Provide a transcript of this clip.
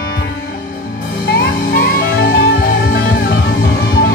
(no speech)